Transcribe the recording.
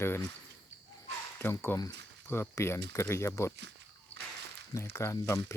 ดิน จงกรมเพื่อเปลี่ยนอิริยาบถ ในการบำเพ็ญ